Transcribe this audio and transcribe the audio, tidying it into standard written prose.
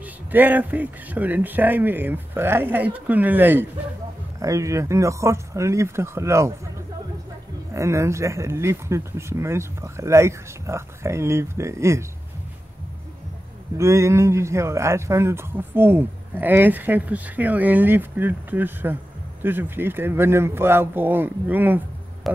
Sterf ik, zodat zij weer in vrijheid kunnen leven. Als je in de God van liefde gelooft. En dan zegt dat liefde tussen mensen van gelijk geslacht geen liefde is. Doe je er niet iets heel raars van het gevoel. Er is geen verschil in liefde tussen verliefdheid, want een vrouw voor een jongen.